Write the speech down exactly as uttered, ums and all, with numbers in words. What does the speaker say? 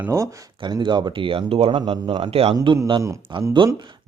కనింది కాబట్టి అందువలన నన్ను అంటే అందున్ నన్ను అందున్.